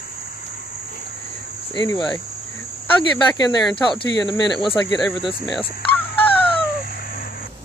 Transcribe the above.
So anyway, I'll get back in there and talk to you in a minute once I get over this mess.